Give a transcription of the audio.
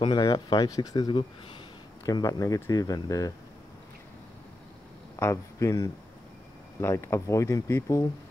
Something like that, 5-6 days ago. Came back negative, and I've been like avoiding people.